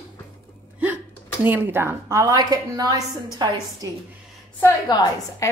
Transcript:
Nearly done. I like it nice and toasty. So guys,